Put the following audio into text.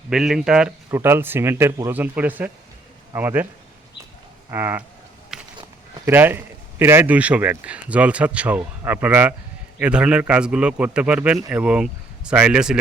বিল্ডিংটার টোটাল সিমেন্টের প্রয়োজন পড়েছে আমাদের প্রায় 200 ব্যাগ জলছাদ সহ। আপনারা এ ধরনের কাজগুলো করতে পারবেন এবং চাইলে।